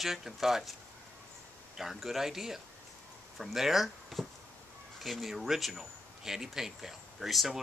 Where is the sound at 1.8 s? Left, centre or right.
Centre.